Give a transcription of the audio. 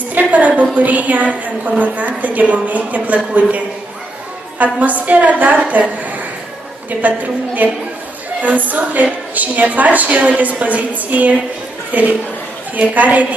Strecoară bucuria încununată de momente plăcute. Atmosfera dată de pătrunde în suflet și ne face o dispoziție fiecare.